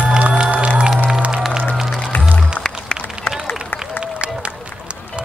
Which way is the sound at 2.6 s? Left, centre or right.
Left.